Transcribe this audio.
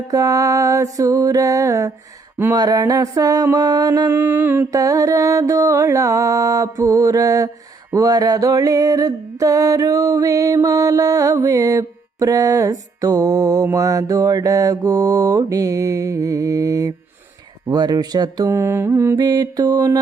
ಕಾಸುರ ಮರಣ ಸಮಾನಂತರದೊಳಾಪುರ ವರದೊಳಿರ್ದರು ವಿಮಲ ವಿಪ್ರಸ್ತೋಮದೊಡಗೂಡಿ ವರುಷ ತುಂಬಿತು.